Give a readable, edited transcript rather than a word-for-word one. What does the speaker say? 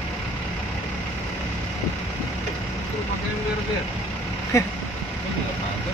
Tuh pakai ember, Bir. Ini nggak pakai.